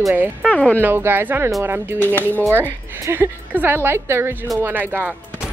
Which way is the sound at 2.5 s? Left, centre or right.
Right.